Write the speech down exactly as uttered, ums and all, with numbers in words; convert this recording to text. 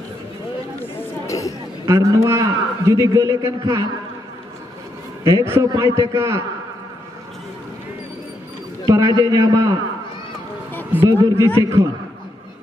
और नोआ जुदी गोले कन खान एक सौ पाँच टका पराजय न्यामा बाबुर्जी से खन।